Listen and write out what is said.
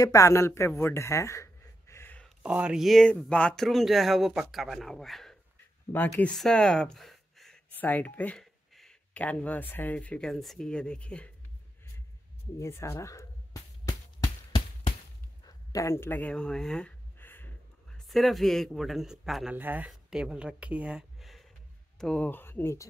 ये पैनल पे वुड है और ये बाथरूम जो है वो पक्का बना हुआ है। बाकी सब साइड पे कैनवास है, if you can see. ये देखिए, ये सारा टेंट लगे हुए हैं। सिर्फ ये एक वुडन पैनल है, टेबल रखी है। तो नीचे।